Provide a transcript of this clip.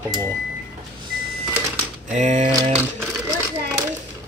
And What guys?